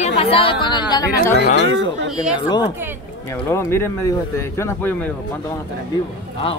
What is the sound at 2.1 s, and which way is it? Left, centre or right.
Speech, centre.